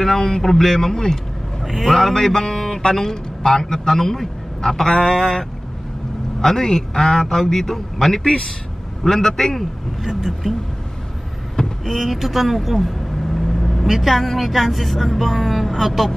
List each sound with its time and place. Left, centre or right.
0.0 s a man's voice: centre
1.6 s speech: centre
1.9 s music: centre
2.9 s a man's voice: centre
4.9 s speech: left
6.4 s a man's voice: left
10.4 s speech: centre
11.8 s speech: centre